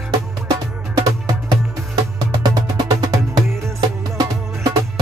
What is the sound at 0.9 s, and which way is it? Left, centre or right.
Music, right.